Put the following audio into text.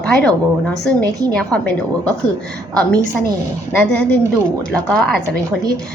ไพ่ The World เนาะซึ่งในที่เนี้ยความเป็น The World ก็คือมีเสน่ห์นะจะดึงดูด แล้วก็อาจจะเป็นคนที่